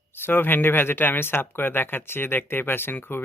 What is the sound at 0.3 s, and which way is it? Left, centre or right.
Speech, left.